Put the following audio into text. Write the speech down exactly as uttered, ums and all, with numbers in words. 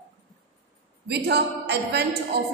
With the advent of